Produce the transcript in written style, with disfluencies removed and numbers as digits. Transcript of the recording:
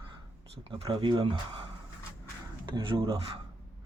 Naprawiłem ten żuraw.